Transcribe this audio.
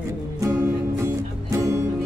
(no speech)